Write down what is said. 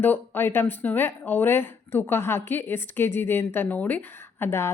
ಐಟಮ್ಸ್ನೂ ಅವರೇ ತೂಕ ಹಾಕಿ ಎಷ್ಟು ಕೆಜಿ ಇದೆ ಅಂತ ನೋಡಿ.